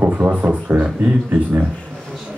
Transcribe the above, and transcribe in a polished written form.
Философская и песня.